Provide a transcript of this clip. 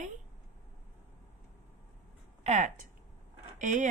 At A.